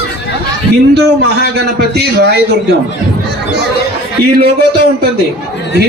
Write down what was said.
హిందూ మహాగణపతి రాయదుర్గం ఈ లోగోతో ఉంటుంది.